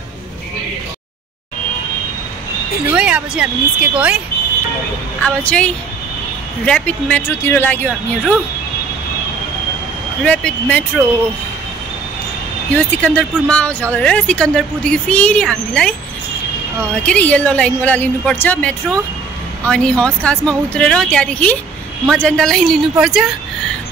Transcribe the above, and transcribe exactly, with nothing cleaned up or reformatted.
लु है, अब चाहिँ हामी निस्केको है। अब चाहिँ ऱ्यापिड मेट्रोतिर लाग्यो हामीहरू। ऱ्यापिड मेट्रो यो सिकन्दरपुरमा झरेर सिकन्दरपुरदेखि फेरि हामीलाई के अरे येल्लो लाइनवाला लिनुपर्छ मेट्रो, अनि हौस खासमा उत्रेर त्यहाँदेखि मजेन्डा लाइन लिनुपर्छ।